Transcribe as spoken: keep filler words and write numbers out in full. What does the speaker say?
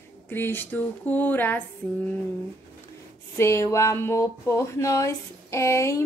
Cristo cura sim. Seu amor por nós é.